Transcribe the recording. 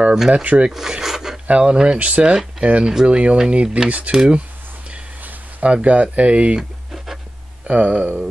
Our metric Allen wrench set, and really you only need these two. I've got a